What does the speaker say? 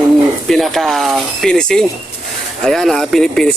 Pinaka finishing. Ayan, pinipinis.